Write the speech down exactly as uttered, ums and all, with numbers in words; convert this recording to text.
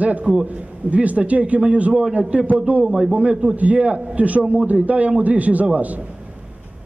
Газетку, дві статейки мені дзвонять, ти подумай, бо ми тут є, ти що мудрий, та я мудріший за вас.